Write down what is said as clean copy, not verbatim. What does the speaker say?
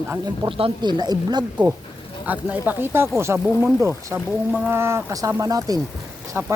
Ang importante na i-vlog ko at naipakita ko sa buong mundo, sa buong mga kasama natin sa.